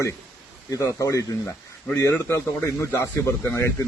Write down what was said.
ಈ ತರ ತಗೊಳ್ಳಿ ಇದರಿಂದ ನೋಡಿ, ಎರಡು ತರ ತಗೊಂಡ್ರೆ ಇನ್ನೂ ಜಾಸ್ತಿ ಬರುತ್ತೆ. ನಾನು ಹೇಳ್ತೀನಿ.